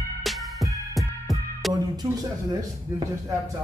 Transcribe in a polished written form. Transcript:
Gonna do 2 sets of this. This is just appetizer.